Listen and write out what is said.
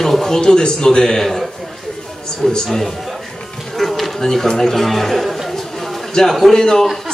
のことですので、そうですね、何かないかな。じゃあ恒例の。